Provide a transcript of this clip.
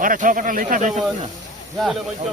મારે 6 કટા લખ્યા જઈ શકતી.